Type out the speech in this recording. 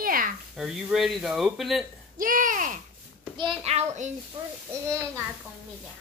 Yeah. Are you ready to open it? Yeah. Then out in first, and then I go me down.